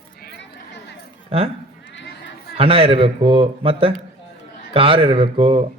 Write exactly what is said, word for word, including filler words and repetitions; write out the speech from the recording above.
ಆ? ಹಣ ಇರಬೇಕು, ಮತ್ತು ಕಾರ್ ಇರಬೇಕು.